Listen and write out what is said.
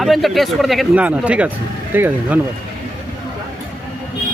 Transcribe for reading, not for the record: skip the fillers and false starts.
খাবেন তো, টেস্ট করে দেখেন। না না, ঠিক আছে, ঠিক আছে, ধন্যবাদ।